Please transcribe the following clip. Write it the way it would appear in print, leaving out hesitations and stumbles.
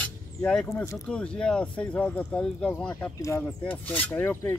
E aí começou todos os dias, às 6 horas da tarde, ele dava uma capinada até às 7. Aí eu peguei.